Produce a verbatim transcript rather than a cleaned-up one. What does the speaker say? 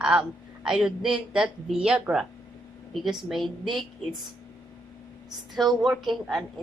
Um, I don't need that Viagra because my dick is still working and.